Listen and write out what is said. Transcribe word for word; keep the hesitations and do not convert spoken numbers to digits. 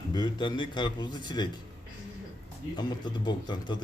Böğürtlenli karpuzlu çilek. Ama tadı boktan. Tadı.